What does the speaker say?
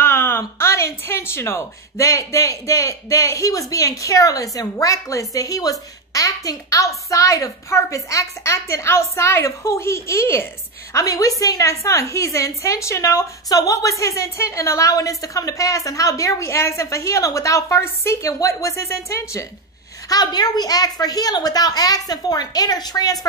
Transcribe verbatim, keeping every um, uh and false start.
Um, unintentional, that, that, that, that he was being careless and reckless, that he was acting outside of purpose, acts, acting outside of who he is. I mean, we sing that song, he's intentional. So what was his intent in allowing this to come to pass? And how dare we ask him for healing without first seeking what was his intention? How dare we ask for healing without asking for an inner transformation?